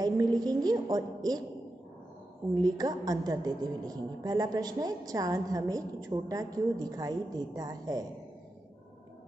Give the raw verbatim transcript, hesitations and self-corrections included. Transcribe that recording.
Line में लिखेंगे और एक उंगली का अंतर देते हुए लिखेंगे। पहला प्रश्न है, चांद हमें छोटा क्यों दिखाई देता है?